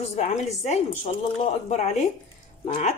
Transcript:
الرز بقى عامل إزاي، ما شاء الله الله أكبر عليه. ما.